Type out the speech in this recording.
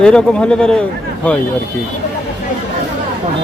এরকম হলে পরে হয় আর কি।